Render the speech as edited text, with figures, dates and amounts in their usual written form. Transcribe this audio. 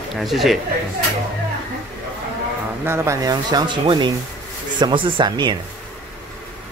谢谢。好，那老板娘想请问您，什么是伞面？